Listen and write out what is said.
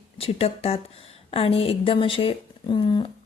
चिटकतात आणि एकदम असे.